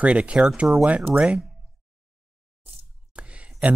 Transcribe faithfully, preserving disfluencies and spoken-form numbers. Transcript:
Create a character array. And